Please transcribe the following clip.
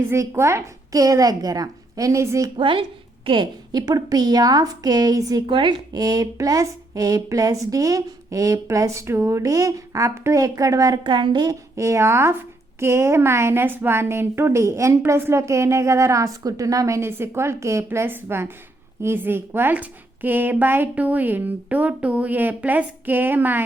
Is equal k దగ్గర, ఎన్ is equal కే. ఇప్పుడు P of k is equal a plus a plus d, a plus 2d up to ఎక్కడి వరకు అండి? A of k minus one into d. ఎన్ ప్లస్లో కేనే కదా రాసుకుంటున్నాం. N is equal k plus one is equal k by two into two a plus k.